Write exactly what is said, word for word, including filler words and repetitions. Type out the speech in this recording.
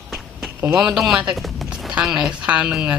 ผมว่ามันต้องมาจากทางไหนทางหนึ่งอะ